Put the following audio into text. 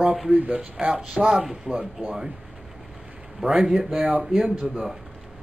Property that's outside the floodplain, bring it down into the